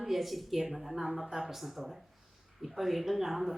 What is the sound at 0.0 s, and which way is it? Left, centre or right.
A woman's voice, centre.